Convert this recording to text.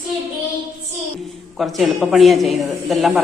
കുറച്ച് എളുപ്പപ്പണിയാണ് ചെയ്യുന്നത്. ഇതെല്ലാം.